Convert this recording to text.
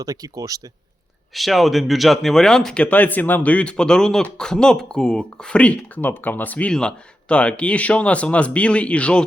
Такі кошти. Ще один бюджетний варіант. Китайці нам дають в подарунок кнопку. Free. Кнопка в нас вільна. Так, і що в нас? У нас білий і жовтий.